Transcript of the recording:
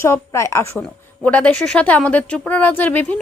প্রায় আসন্ন। গোটা দেশের সাথে আমাদের ত্রিপুরা রাজ্যের বিভিন্ন।